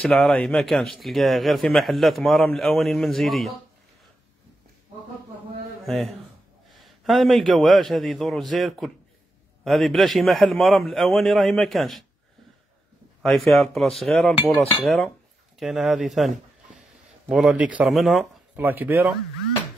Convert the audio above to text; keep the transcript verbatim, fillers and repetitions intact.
السلعة راهي ما كانش تلقاها غير في محلات مرام الاواني المنزلية. إيه هذه ما يلقاوهاش، هذه يدوروا الجزائر كل، هذه بلا شي محل مرام الاواني راهي ما كانش. هاي فيها ال plat صغيرة، البوله صغيرة، كاينه هذه ثاني بوله اللي أكثر منها، plat كبيرة.